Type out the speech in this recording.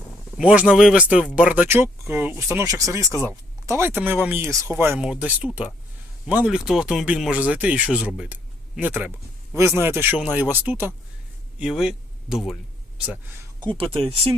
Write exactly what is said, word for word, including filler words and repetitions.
Можна вивести в бардачок. Е, Установщик Сергій сказав: "Давайте ми вам її сховаємо десь тут. Мало ли хто в автомобіль може зайти і щось зробити. Не треба. Ви знаєте, що вона і у вас тут, і ви довольні. Все. Купите сім.